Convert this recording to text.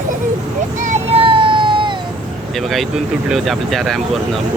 हे बघा, इथून तुटले होते आपल्या त्या रॅम्पवरनं.